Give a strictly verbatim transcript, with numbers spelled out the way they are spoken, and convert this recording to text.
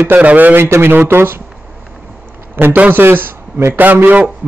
Ahorita grabé veinte minutos. Entonces me cambio.